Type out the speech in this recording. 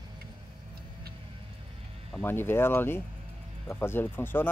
A manivela ali, para fazer ele funcionar.